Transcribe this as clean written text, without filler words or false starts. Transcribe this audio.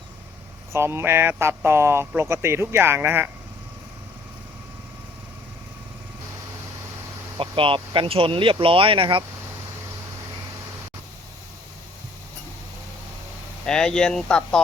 คอมแอร์ตัดต่อปกติทุกอย่างนะฮะ ประกอบกันชนเรียบร้อยนะครับ แอร์เย็นตัดต่อ